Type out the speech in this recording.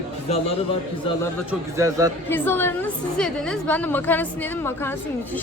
Pizzaları var. Pizzaları da çok güzel zaten. Pizzalarını siz yediniz. Ben de makarnasını yedim. Makarnası müthiş.